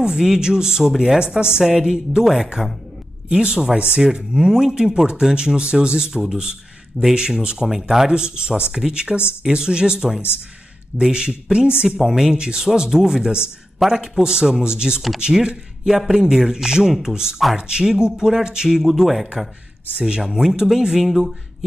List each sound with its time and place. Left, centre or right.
0.0 s speech: centre
3.3 s speech: right
4.0 s speech: centre
7.6 s speech: centre
8.1 s speech: right
12.0 s speech: centre
12.4 s speech: centre
13.8 s a man's voice: centre
14.2 s speech: right
20.0 s speech: right; by 21.4 s centre